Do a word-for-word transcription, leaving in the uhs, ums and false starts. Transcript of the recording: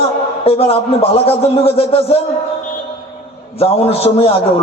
এবার আপনি ভালো কাজের লোকে যাইতেছেন, যাওয়ানোর সময় আগে।